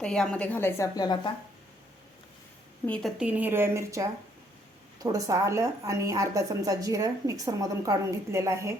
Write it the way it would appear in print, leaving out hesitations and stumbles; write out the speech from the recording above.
तर यामध्ये घालायचं आपल्याला आता. मी इथं 3 हिरव्या मिरच्या, थोडंसं आलं आणि अर्धा चमचा जिरं मिक्सरमधून काढून घेतलेलं आहे.